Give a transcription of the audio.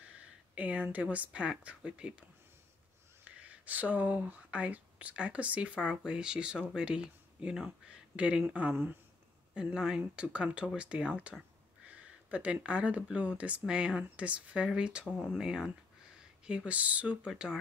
And it was packed with people. So I could see far away she's already, getting in line to come towards the altar. But then out of the blue, this man, this very tall man, he was super dark.